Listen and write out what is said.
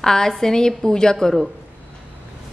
आज से ना ये पूजा करो।